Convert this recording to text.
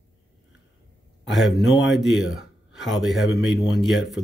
I have no idea how they haven't made one yet for